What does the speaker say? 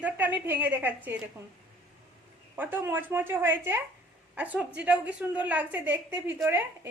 ভিতরটা আমি ভেঙে দেখাচ্ছি, দেখুন কত মচমচে হয়েছে, আর সবজিটাও কি সুন্দর লাগছে দেখতে ভিতরে।